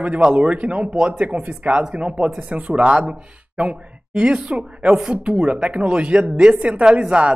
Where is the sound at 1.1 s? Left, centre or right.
Right.